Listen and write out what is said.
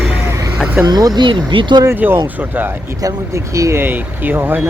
আচ্ছা, নদীর ভিতরের যে অংশটা, এটার মধ্যে কি কি হয় না?